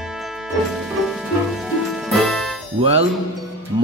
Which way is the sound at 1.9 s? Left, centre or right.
Centre.